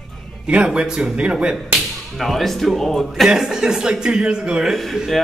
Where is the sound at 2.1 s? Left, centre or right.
Centre.